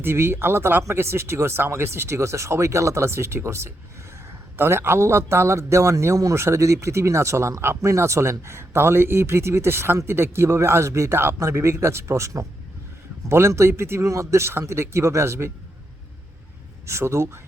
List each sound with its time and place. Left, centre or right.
0.0 s speech: right
16.8 s speech: right